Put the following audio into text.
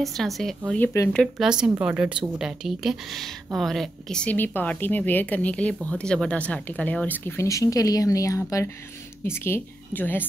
इस तरह से। और ये printed plus embroidered suit है, ठीक है। और किसी भी पार्टी में वेयर करने के लिए बहुत ही ज़बरदस्त आर्टिकल है। और इसकी फिनिशिंग के लिए हमने यहाँ पर इसके जो है।